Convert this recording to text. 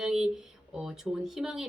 좋은 희망의.